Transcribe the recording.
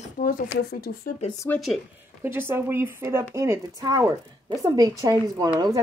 Fluid, so feel free to flip it, switch it. Put yourself where you fit up in it. The Tower. There's some big changes going on. It was